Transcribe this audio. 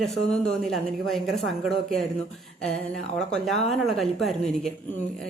രസമൊന്നും തോന്നിയില്ല. അന്ന് എനിക്ക് ഭയങ്കര സങ്കടമൊക്കെ ആയിരുന്നു. അവളെ കൊല്ലാനുള്ള കലിപ്പായിരുന്നു എനിക്ക്.